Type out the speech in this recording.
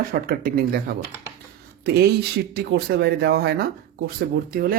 Shortcut technique দেখাবো। তো এই শিটটি কোর্সের বাইরে দেওয়া হয় না, কোর্সে ভর্তি হলে।